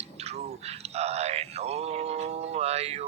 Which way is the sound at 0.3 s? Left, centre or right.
Right.